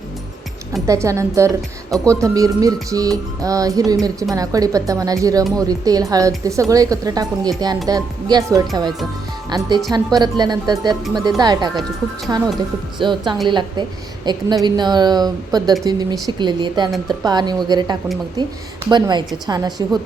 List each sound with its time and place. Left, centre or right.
0.9 s speech: centre